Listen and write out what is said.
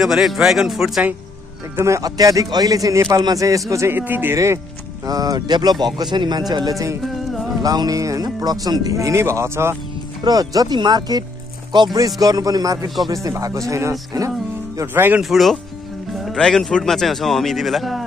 किनभने dragon fruit चाहिँ एकदमै अत्याधिक अहिले चाहिँ नेपालमा चाहिँ यसको चाहिँ यति धेरै डेभलप भएको छ नि, मान्छेहरूले चाहिँ लाउने हैन, प्रोडक्सन धेरै नै भएको छ र जति मार्केट कभरेज गर्नुपर्ने मार्केट कभरेज चाहिँ भएको छैन हैन। यो ड्रागन फ्रुट हो, ड्रागन फ्रुटमा चाहिँ छौँ हामी यति बेला।